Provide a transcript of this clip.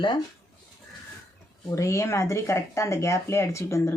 ஒரே மாதிரி கரெக்டாக அந்த கேப்லேயே அடிச்சுட்டு வந்துருங்க.